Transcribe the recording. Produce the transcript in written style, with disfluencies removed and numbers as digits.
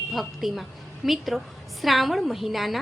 ભક્તિમાં. મિત્રો, શ્રાવણ મહિનાના